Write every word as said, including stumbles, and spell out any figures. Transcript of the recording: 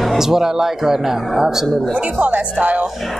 Is what I like right now. Absolutely. What do you call that style?